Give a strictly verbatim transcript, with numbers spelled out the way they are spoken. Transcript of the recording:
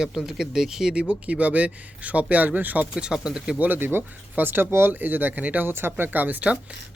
আপনাদেরকে দেখিয়ে দিব কিভাবে শপে আসবেন, সব কিছু আপনাদেরকে বলে দিব। First of all এই যে দেখেন, এটা হচ্ছে আপনার কামিজটা।